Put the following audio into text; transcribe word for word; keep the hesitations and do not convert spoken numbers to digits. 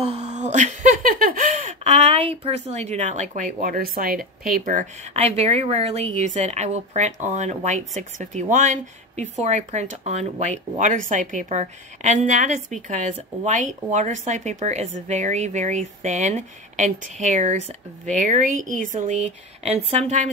I personally do not like white waterslide paper. I very rarely use it. I will print on white six fifty-one before I print on white waterslide paper, and that is because white waterslide paper is very, very thin and tears very easily, and sometimes